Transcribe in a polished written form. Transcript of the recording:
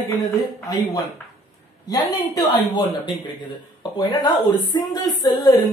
என்னது? I1, N into I1 அப்படின்னு கிடைக்குது. அப்போ என்னன்னா ஒரு சிங்கிள் செல்ல இருந்து.